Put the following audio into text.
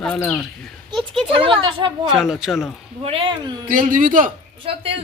তাহলে আর কি। কিচকিচ। ওর মধ্যে সব ভর। চলো চলো। ভরে তেল দিবি তো? সব তেল।